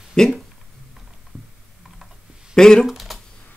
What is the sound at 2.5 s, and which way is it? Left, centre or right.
Speech, centre.